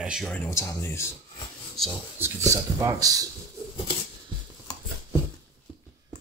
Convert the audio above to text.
You already know what time it is. So let's get this out the box.